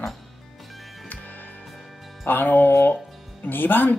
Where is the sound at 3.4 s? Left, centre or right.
Left.